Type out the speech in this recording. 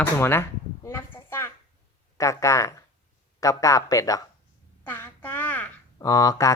什么呢？ นับกากา กากา กากาเป็ดเหรอ กากา อ๋อ กา。